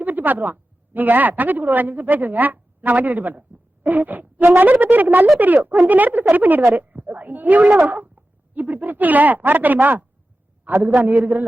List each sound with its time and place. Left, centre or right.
0.0 s a woman's voice: right
6.7 s a sound: right
7.9 s speech: right